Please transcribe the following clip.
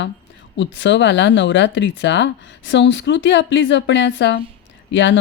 उत्सव आला नवरात्रीचा, संस्कृती आपली जपण्याचा. या.